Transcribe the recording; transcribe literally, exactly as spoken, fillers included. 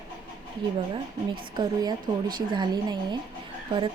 ही बघा, मिक्स करूया. थोडीशी झाली नाही आहे, परत.